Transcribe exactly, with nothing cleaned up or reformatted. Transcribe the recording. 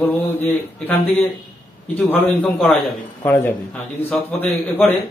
বলবো যে এখান থেকে কিছু ভালো ইনকাম করা যাবে। করা যাবে। হ্যাঁ, যদি সৎ পথে এ করে।